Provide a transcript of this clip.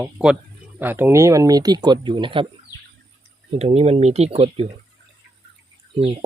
กดตรงนี้มันมีที่กดอยู่นะครับ ตรงนี้มันมีที่กดอยู่ นี่